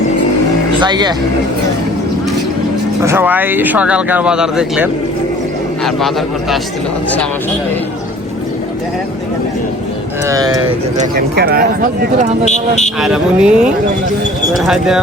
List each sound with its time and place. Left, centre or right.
0.8 s speech: centre
3.0 s speech: centre
10.2 s speech: centre
10.9 s speech: right
13.0 s speech: centre